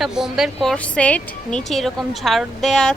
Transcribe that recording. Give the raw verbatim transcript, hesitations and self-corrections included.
বোম্বের কোর্সেট, নিচে এরকম ঝাড় দেয়া।